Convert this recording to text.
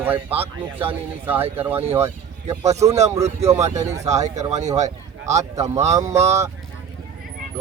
હોય, પાક નુકસાનીની સહાય કરવાની હોય કે પશુના મૃત્યુ માટેની સહાય કરવાની હોય, આ તમામમાં.